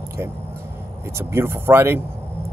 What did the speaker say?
Okay. It's a beautiful Friday.